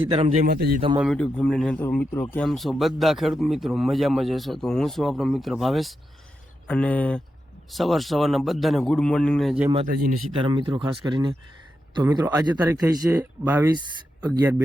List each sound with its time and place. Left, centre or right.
0.1 s a man's voice: centre
0.4 s a man's voice: right
0.9 s a man's voice: centre
10.3 s speech: centre